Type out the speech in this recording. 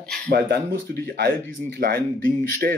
Weil dann musst du dich all diesen kleinen Dingen stellen.